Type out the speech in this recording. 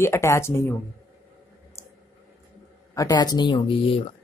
Attach नहीं होगी, attach नहीं होगी ये।